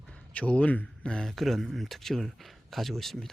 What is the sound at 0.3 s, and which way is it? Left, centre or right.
Speech, left.